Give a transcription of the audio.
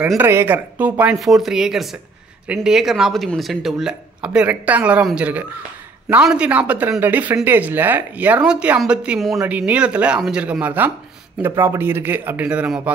2.5 acre, 2.43 acres, 2 acre 43 cent உள்ள அப்படியே ரெக்டாங்குலராக அமைஞ்சிருக்கு. 442 அடி ஃப்ரண்டேஜில் 253 அடி நீளத்தில் அமைஞ்சிருக்க மாதிரி தான் இந்த ப்ராப்பர்ட்டி இருக்குது அப்படின்றத நம்ம பார்க்க.